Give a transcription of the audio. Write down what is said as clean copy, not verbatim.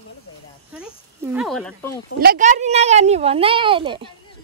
ल गर्ने नगर्ने भन्न अहिले।